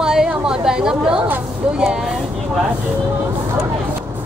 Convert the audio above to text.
Xong rồi về ngâm nước rồi đưa về.